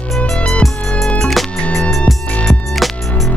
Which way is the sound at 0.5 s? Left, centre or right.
Centre.